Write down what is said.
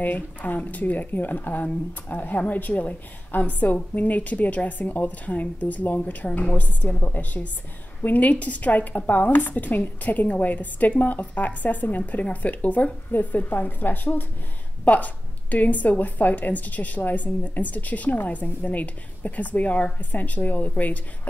To a hemorrhage really. So we need to be addressing all the time those longer term, more sustainable issues. We need to strike a balance between taking away the stigma of accessing and putting our foot over the food bank threshold, but doing so without institutionalising the need, because we are essentially all agreed that